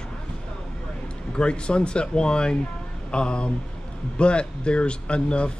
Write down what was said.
Great sunset wine, but there's enough.